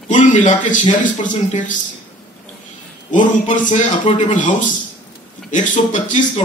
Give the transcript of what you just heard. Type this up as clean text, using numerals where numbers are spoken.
कुल मिला के 46% टैक्स और ऊपर से अफोर्डेबल हाउस 125 करोड़।